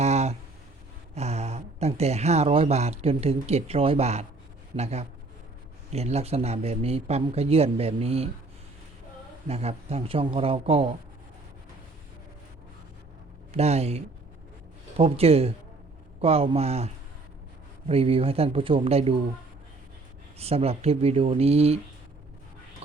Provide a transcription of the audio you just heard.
ตั้งแต่ 500 บาทจนถึง 700 บาทนะครับ เหรียญลักษณะแบบนี้ปั๊มขยื่นแบบนี้ นะครับ ทางช่องของเราก็ได้ พบเจอ ก็เอามา รีวิวให้ท่านผู้ชมได้ดู สำหรับคลิปวิดีโอนี้